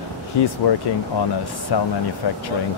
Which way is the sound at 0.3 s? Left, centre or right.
Left.